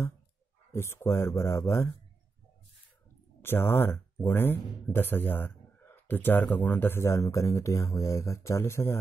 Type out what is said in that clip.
Square बराबर 4 गुणे 10,000। तो 4 का गुणा 10,000 में करेंगे तो यहाँ हो जाएगा 40,000।